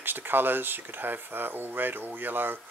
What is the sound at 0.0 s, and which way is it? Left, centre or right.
Speech, right.